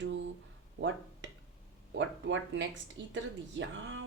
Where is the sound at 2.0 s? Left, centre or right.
Right.